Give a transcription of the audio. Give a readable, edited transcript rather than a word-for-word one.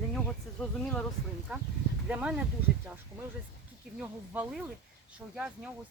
Для нього це зрозуміла рослинка. Для мене дуже тяжко. Ми вже скільки в нього ввалили, що я з нього.